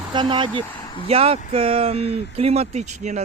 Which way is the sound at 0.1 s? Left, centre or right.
Centre.